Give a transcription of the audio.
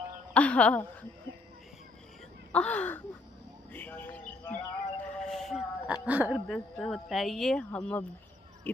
और दोस्तों बताइए, हम अब।